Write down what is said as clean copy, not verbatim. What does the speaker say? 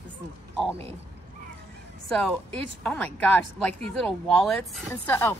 This is all me. So each, oh my gosh, like these little wallets and stuff. Oh,